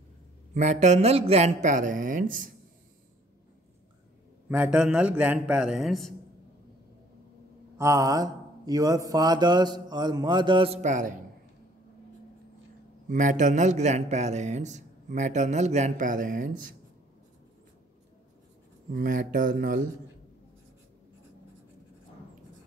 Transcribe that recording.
Maternal grandparents are your father's or mother's parent. Maternal grandparents, maternal grandparents, maternal.